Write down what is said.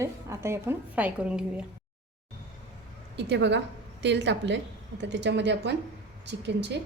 आता हे आपण फ्राय करून घेऊया. इथे बघा, तेल तापलं आहे. आता त्याच्यामध्ये आपण चिकनचे.